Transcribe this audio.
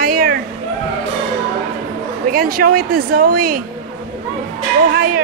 Higher. We can show it to Zoe. Go higher.